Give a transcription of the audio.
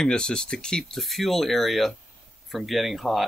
This is to keep the fuel area from getting hot.